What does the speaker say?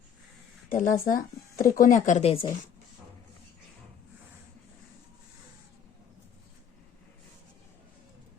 त्याला असा त्रिकोणी आकार द्यायचा आहे.